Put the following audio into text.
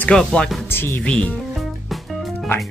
It's gonna block the TV. I